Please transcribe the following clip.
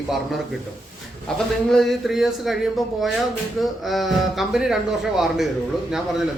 Burner കിട്ടും. അപ്പം നിങ്ങൾ ഈ 3 ഇയേഴ്സ് കഴിയുമ്പോൾ പോയാൽ നിങ്ങൾക്ക് കമ്പനി 2 വർഷം വാറണ്ടി തരുള്ളൂ. ഞാൻ പറഞ്ഞില്ല.